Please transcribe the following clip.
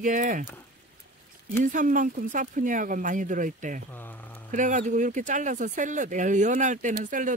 이게 인삼만큼 사포니아가 많이 들어있대. 아. 그래가지고 이렇게 잘라서 샐러드, 연할 때는 샐러드.